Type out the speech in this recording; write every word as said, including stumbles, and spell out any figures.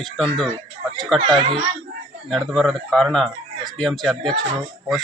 ಇಷ್ಟೊಂದು ಅಚ್ಚುಕಟ್ಟಾಗಿ ನಡೆದು ಬರೋದಕ್ಕೆ ಕಾರಣ S D M C ಅಧ್ಯಕ್ಷರು.